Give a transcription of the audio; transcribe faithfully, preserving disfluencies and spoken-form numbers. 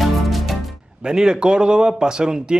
Venir a Córdoba, pasar un tiempo.